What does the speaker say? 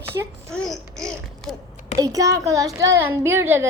İki arkadaşlar, yani bir de.